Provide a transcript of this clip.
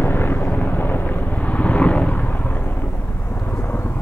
(no speech)